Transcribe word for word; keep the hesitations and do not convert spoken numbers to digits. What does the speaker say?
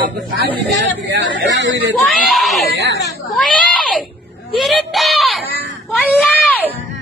பொய், திருட்டு, கொள்ளை.